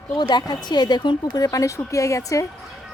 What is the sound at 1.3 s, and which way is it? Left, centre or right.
Speech, left.